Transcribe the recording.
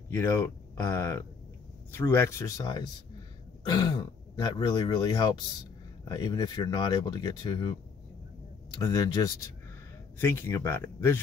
You know, through exercise, that really, really helps, even if you're not able to get to a hoop. And then just thinking about it,